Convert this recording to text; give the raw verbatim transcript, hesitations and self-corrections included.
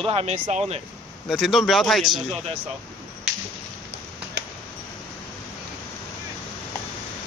我都还没烧呢。那停顿不要太急。过年的时候再烧。